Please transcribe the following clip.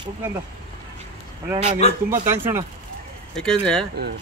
ಹೋಗ್ಕಂದ ಅಣ್ಣ, ನಿಮ್ಗೆ ತುಂಬ thanks ಅಣ್ಣ. ಯಾಕೆಂದರೆ.